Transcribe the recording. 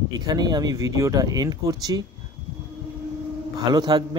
এখানেই আমি ভিডিওটা এন্ড করছি। ভালো থাকবেন।